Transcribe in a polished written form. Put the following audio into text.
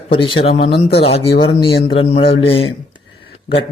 परिश्रमानंतर आगीवर नियंत्रण मिळवले.